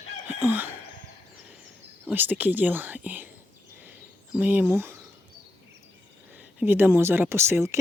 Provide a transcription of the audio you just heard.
О, ось таке діло. І ми йому віддамо зараз посилки.